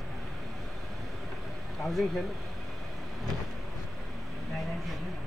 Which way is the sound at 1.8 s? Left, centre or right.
Centre.